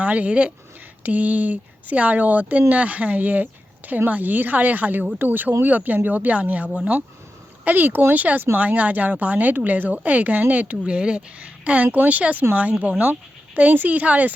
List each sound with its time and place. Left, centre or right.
0.0 s speech: right
1.0 s speech: right
11.9 s speech: right
13.7 s speech: right